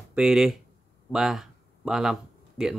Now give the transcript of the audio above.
PD 335 điện.